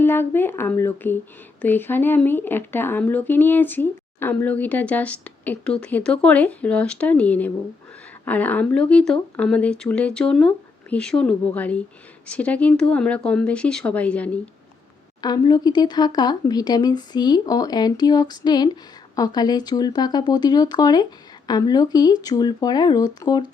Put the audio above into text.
লাগবে আমলকি। তো এখানে আমি একটা আমলকি নিয়েছি। আমলকিটা জাস্ট একটু থেতো করে রসটা নিয়ে নেব। আর আমলকি তো আমাদের চুলের জন্য ভীষণ উপকারী, সেটা কিন্তু আমরা কম বেশি সবাই জানি। আমলকিতে থাকা ভিটামিন সি ও অ্যান্টিঅক্সিডেন্ট অকালে চুল পাকা প্রতিরোধ করে। আমলকি চুল পড়া রোধ করতে।